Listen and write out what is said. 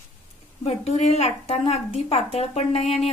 भटुरे लाटताना अगदी पातळ पण नाही आणि